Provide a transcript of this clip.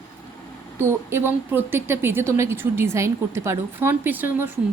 তো এবং প্রত্যেকটা পেজে তোমরা কিছু ডিজাইন করতে পারো। ফ্রন্ট পেজটা তোমরা সুন্দর।